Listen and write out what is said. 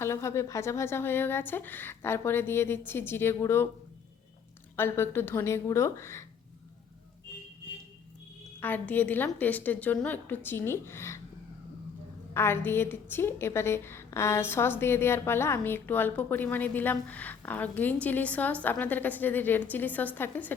ভালোভাবে ভাজা ভাজা হয়ে গেছে। তারপরে দিয়ে দিচ্ছি জিরে গুঁড়ো, অল্প একটু ধনে গুঁড়ো, আর দিয়ে দিলাম টেস্টের জন্য একটু চিনি। আর দিয়ে দিচ্ছি এবারে সস দিয়ে দেওয়ার পালা। আমি একটু অল্প পরিমাণে দিলাম green chilli sauce. আপনাদের কাছে যদি red chilli sauce থাকে।